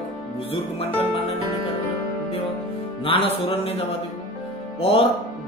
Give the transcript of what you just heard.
बुजुर्ग मन का मानने नहीं कर देवा, नाना सोरन नहीं दवा देवा। और।